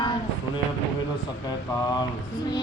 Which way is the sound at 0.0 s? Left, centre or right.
Centre.